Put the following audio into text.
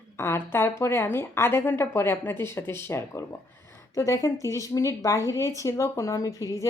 আর তারপরে আমি আধা ঘন্টা পরে আপনাদের সাথে শেয়ার করব। তো দেখেন 30 মিনিট বাহিরেই ছিল, কোনো আমি ফ্রিজে।